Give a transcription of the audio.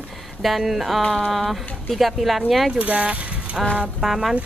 Dan tiga pilarnya juga Paman.